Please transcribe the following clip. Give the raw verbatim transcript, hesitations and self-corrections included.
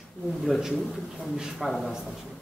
Umblăciuni, printr-o mișcare de asta.